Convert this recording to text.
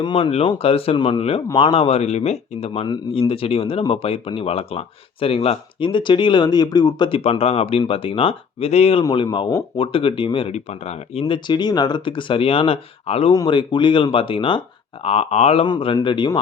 செம்மண்ணிலும் கரிசல் மண்ணிலும் மானாவாரிலையுமே இந்த செடி வந்து நம்ம பயிர் பண்ணி வளர்க்கலாம். சரிங்களா? இந்த செடிகளை வந்து எப்படி உற்பத்தி பண்ணுறாங்க அப்படின்னு பார்த்தீங்கன்னா, விதைகள் மூலியமாகவும் ஒட்டுக்கட்டியுமே ரெடி பண்ணுறாங்க. இந்த செடியை நடுறதுக்கு சரியான அளவு முறை குழிகள்னு பார்த்தீங்கன்னா, ஆழம் 2 அடியும்.